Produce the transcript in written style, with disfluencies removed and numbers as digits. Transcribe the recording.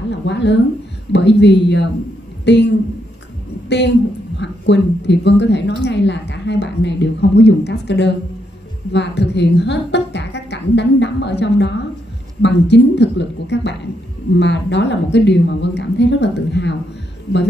Là quá lớn, bởi vì Tiên Tiên hoặc Quỳnh thì Vân có thể nói ngay là cả hai bạn này đều không có dùng cascadeur và thực hiện hết tất cả các cảnh đánh đấm ở trong đó bằng chính thực lực của các bạn, mà đó là một cái điều mà Vân cảm thấy rất là tự hào. Bởi